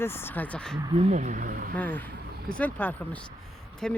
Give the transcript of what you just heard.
Neresi çıkacak? Bilmiyorum. He, güzel parkmış. Temiz.